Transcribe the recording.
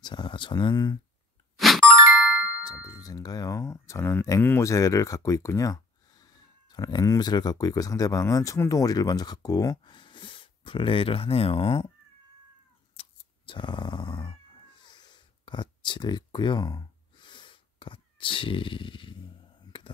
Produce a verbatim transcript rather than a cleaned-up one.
자, 저는 자, 무슨 새인가요? 저는 앵무새를 갖고 있군요. 저는 앵무새를 갖고 있고 상대방은 청둥오리를 먼저 갖고 플레이를 하네요. 자, 까치도 있고요. 까치. 그